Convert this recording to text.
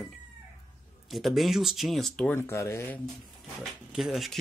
Ele tá bem justinho esse torno, cara. Acho que